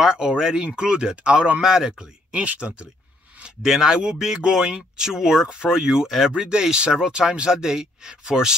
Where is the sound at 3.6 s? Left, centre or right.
Centre.